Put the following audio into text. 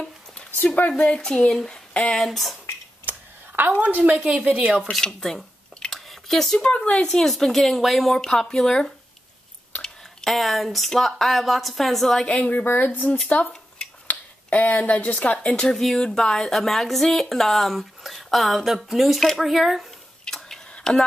Super Ugly 18, and I want to make a video for something. Because Super Ugly 18 has been getting way more popular, and I have lots of fans that like Angry Birds and stuff. And I just got interviewed by a magazine, the newspaper here. I'm not